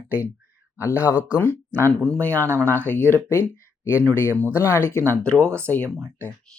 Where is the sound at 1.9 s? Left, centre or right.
Centre.